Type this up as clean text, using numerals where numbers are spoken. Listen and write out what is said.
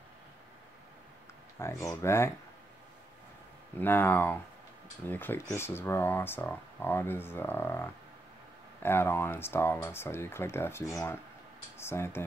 I go back. Now you click this as well also. All this add-on installer, so you click that if you want. Same thing.